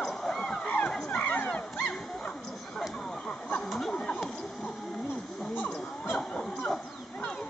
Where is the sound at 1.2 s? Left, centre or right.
Left.